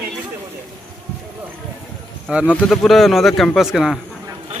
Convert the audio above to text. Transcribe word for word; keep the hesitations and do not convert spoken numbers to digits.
और नते तो पूरा नोआ दो कैंपस कना।